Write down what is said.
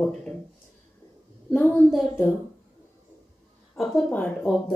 Potato. Now on that upper part of the